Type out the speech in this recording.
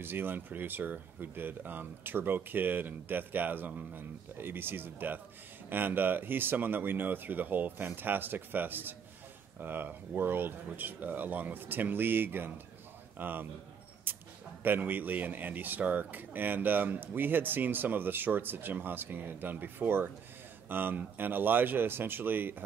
Zealand producer who did Turbo Kid and Deathgasm and ABCs of Death. And he's someone that we know through the whole Fantastic Fest world, which along with Tim League and Ben Wheatley and Andy Stark. And we had seen some of the shorts that Jim Hosking had done before. And Elijah essentially